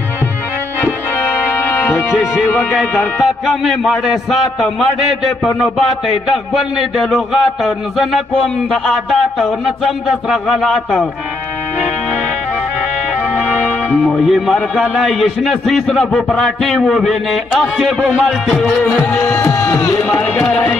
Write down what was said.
چې شي وږی درته کمې مړې سات مړې دې په نوبات د ګل نه د لغات زه نه کوم د عادات نه څم د سره غلات. موی مرګله یشنه سیس ربو پراټي وویني اخ چې بو مالټي وویني. موی مرګله.